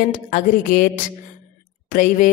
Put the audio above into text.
Aggregate Private.